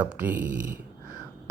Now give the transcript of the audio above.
Di.